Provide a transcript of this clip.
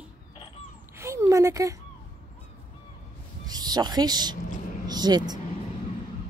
Hey manneke. Zachtjes. Zit.